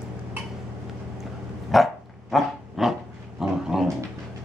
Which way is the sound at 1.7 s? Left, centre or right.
Centre.